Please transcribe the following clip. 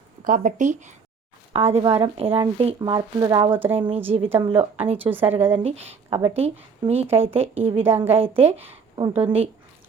కాబట్టి ఆదివారం ఎలాంటి మార్పులు రాబోతున్నాయి మీ జీవితంలో అని చూశారు కదండి. కాబట్టి మీకైతే ఈ విధంగా అయితే ఉంటుంది.